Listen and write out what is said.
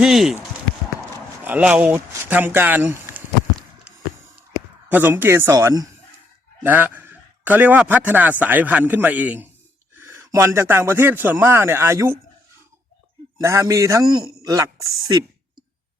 ที่ เราทำการ ผสมเกสร นะฮะเขาเรียกว่าพัฒนาสายพันธุ์ขึ้นมาเอง หม่อนจากต่างประเทศส่วนมากเนี่ยอายุ นะฮะมีทั้งหลักสิบ